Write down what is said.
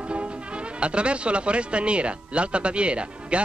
Attraverso la Foresta Nera, l'Alta Baviera,